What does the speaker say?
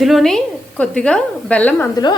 ఇందులోనే కొద్దిగా బెల్లం అందులో